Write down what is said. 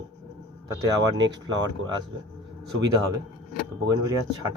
তাতে আবার next flower আসবে, সুবিধা হবে। তো বোগেনভেলিয়া ছাঁটা।